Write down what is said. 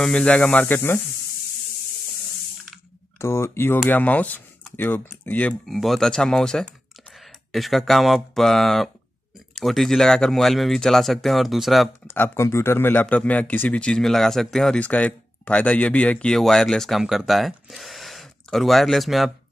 मिल जाएगा मार्केट में। तो ये हो गया माउस। ये बहुत अच्छा माउस है। इसका काम आप OTG लगाकर मोबाइल में भी चला सकते हैं और दूसरा आप कंप्यूटर में, लैपटॉप में या किसी भी चीज़ में लगा सकते हैं। और इसका एक फ़ायदा ये भी है कि ये वायरलेस काम करता है और वायरलेस में आप